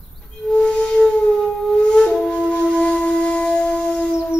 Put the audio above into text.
(no speech)